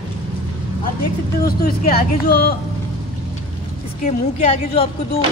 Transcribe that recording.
आप देख सकते हैं दोस्तों, इसके आगे जो इसके मुंह के आगे जो आपको दो